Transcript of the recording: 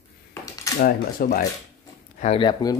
Đây, mã số 7. Hàng đẹp nguyên.